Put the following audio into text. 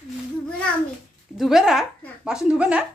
ধুবে না আমি। ধুবে না? বাসন ধুবে না?